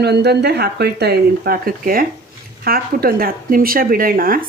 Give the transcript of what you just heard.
ಒಂದೊಂದೇ ಹಾಕ್ಕೊಳ್ತಾ ಇದ್ದೀನಿ ಪಾಕಕ್ಕೆ. ಹಾಕ್ಬಿಟ್ಟು ಒಂದು 10 ನಿಮಿಷ ಬಿಡೋಣ.